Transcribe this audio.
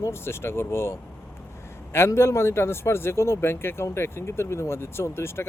চেষ্টা করব। NBL money transfer যে কোনো ব্যাংক অ্যাকাউন্টে এক রিঙ্গিতের বিনিময়ে দিচ্ছে 29 টাকা।